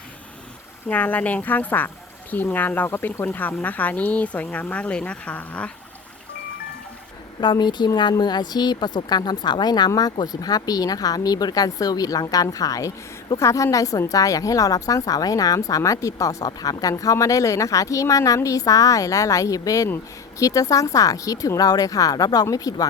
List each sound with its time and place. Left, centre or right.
0.9 s speech: left
7.5 s a woman's voice: left
13.3 s speech: left
16.5 s speech: left
17.0 s speech: left